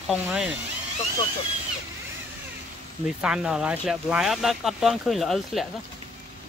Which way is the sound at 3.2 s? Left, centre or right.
Centre.